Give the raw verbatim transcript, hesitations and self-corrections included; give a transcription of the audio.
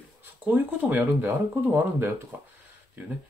こういうこともやるんだよ、あることもあるんだよとかっていうね。